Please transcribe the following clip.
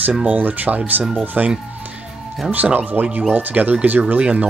symbol, the tribe symbol thing. I'm just gonna avoid you altogether because you're really annoying.